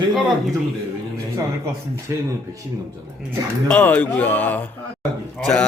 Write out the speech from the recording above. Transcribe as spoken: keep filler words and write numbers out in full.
무조건 돼요. 왜냐면 쉽지 않을 것 같습니다. 체인은 백십이 넘잖아요. 아이고야. 자.